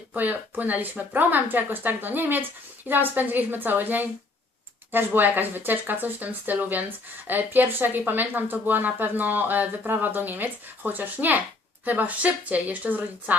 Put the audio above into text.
Płynęliśmy promem czy jakoś tak do Niemiec i tam spędziliśmy cały dzień. Też była jakaś wycieczka, coś w tym stylu, więc pierwsze, jakie pamiętam, to była na pewno wyprawa do Niemiec, chociaż nie, chyba szybciej, jeszcze z rodzicami.